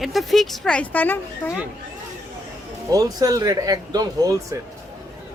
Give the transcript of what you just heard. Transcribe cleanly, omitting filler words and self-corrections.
এটা তো fixed price, তাই না? জি, হোলসেল রেট, একদম হোলসেল।